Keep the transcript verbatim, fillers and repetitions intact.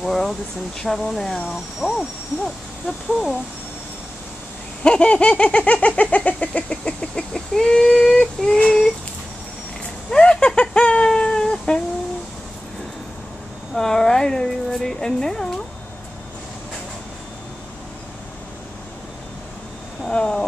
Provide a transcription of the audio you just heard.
World is in trouble now. Oh, look, the pool. All right, everybody, and now, oh.